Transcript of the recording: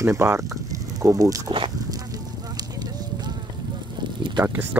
Park w Kłobucku. I takie